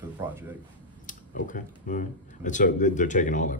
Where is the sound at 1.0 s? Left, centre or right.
Left.